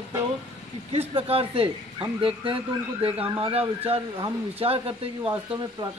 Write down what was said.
हो कि किस प्रकार से हम देखते हैं तो उनको देख हमारा विचार, हम विचार करते हैं कि वास्तव में।